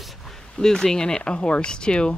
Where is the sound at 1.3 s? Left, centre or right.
Left.